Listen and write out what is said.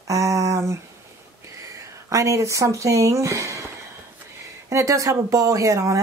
I needed something, and it does have a ball head on